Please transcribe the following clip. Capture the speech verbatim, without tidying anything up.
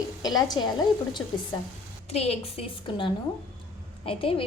ఎలా చేయాలో ఇప్పుడు చూపిస్తాను. త్రీ ఎగ్స్ తీసుకున్నాను. అయితే.